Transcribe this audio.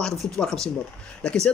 واحدة المفروض تبقى 50 مرة. لكن سيدنا.